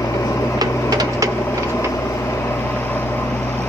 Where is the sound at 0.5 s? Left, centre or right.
Right.